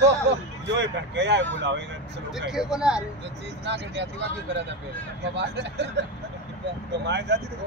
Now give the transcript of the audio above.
यो ही फेंक गया है, बुलावे ना, दिखे को ना यार। जो चीज ना करनी आती, वा क्यों करा था फिर? तो मैं जाती।